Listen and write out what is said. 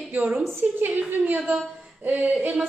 Ekliyorum. Sirke, üzüm ya da elma.